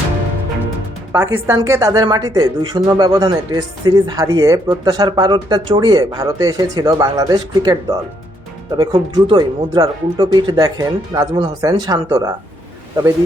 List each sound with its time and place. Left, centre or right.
1.1 s a woman's voice: centre